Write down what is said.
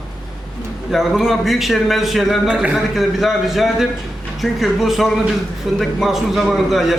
Yani bunu Büyükşehir Meclis üyelerinden özellikle de bir daha rica edeyim. Çünkü bu sorunu biz fındık mahsul zamanında